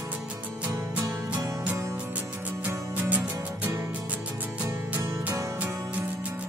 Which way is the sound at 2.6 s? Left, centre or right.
Centre.